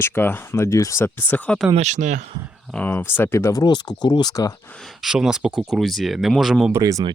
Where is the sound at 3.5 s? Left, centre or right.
Left.